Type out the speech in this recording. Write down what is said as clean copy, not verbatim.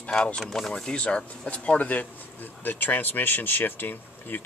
Paddles and wondering what these are. That's part of the transmission shifting.